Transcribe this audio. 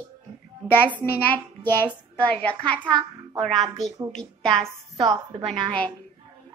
10 minute gas पर रखा था और आप देखो कितना सॉफ्ट बना है।